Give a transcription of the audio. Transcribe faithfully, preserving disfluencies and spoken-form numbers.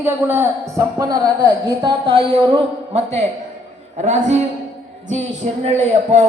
ಗುಣ ಸಂಪನ್ನರಾದ ಗೀತಾ ತಾಯಿಯವರು ಮತ್ತೆ ರಾಜೀವ್ ಜಿ ಶಿರ್ನಳ್ಳಿಯಪ್ಪ.